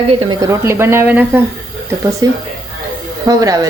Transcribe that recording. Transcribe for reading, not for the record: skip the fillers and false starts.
તો મેં રોટલી બનાવે નાખા, તો પછી ખવડાવે.